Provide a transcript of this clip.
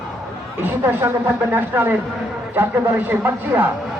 ঈশিতার সঙ্গে থাকবে ন্যাশনালের জাতীয় দলের সেই মাচিয়া।